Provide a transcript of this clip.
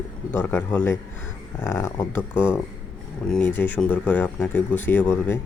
দরকার হলে অধ্যক্ষ উনি নিজেই সুন্দর করে আপনাকে গুছিয়ে বলবে।